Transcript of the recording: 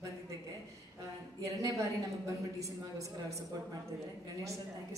ಬಂದಿದ್ದಕ್ಕೆ. ಎರಡನೇ ಬಾರಿ ನಮಗೆ ಬಂದ್ಬಿಟ್ಟು ಈ ಸಿನಿಮಾಗೋಸ್ಕರ ಅವ್ರು ಸಪೋರ್ಟ್ ಮಾಡ್ತಿದ್ದಾರೆ. Ganesh sir, thank you.